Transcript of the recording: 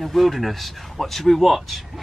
The wilderness. What should we watch?